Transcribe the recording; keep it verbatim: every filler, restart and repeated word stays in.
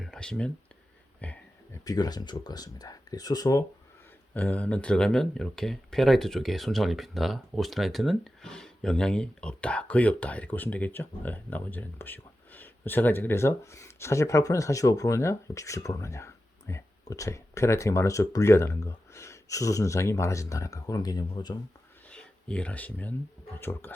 하시면 예, 비교를 하시면 좋을 것 같습니다. 수소는 들어가면 이렇게 페라이트 쪽에 손상을 입힌다. 오스테나이트는 영향이 없다. 거의 없다. 이렇게 보시면 되겠죠. 예, 나머지는 보시고. 제가 이제 그래서 사십팔 퍼센트냐 사십오 퍼센트냐 육십칠 퍼센트냐, 예, 그 차이. 페라이트가 많을수록 불리하다는 거, 수소 손상이 많아진다는 거, 그런 개념으로 좀 이해를 하시면 좋을 것 같습니다.